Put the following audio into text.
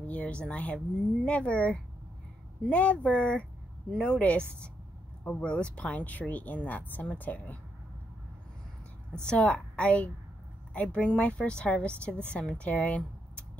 Years, and I have never, never noticed a rosepine tree in that cemetery. And so I bring my first harvest to the cemetery.